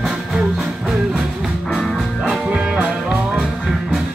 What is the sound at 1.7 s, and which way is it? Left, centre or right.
Music, centre.